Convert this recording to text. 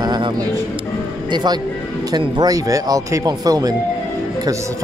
If I can brave it, I'll keep on filming, because it's a